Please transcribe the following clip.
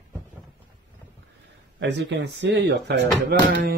As you can see, your tire device.